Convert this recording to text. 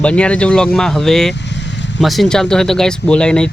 બન્યા રહેજો વ્લોગમાં. હવે મશીન ચાલતું હોય તો ગાઈસ બોલાય નહીં.